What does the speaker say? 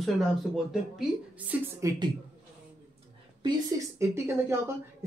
दूसरे नाम से बोलते हैं P680। P680 के अंदर क्या होगा?